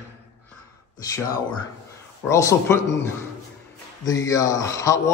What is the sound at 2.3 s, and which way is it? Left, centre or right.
A man's voice, centre.